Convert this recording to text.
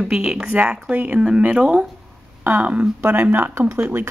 Be exactly in the middle, but I'm not completely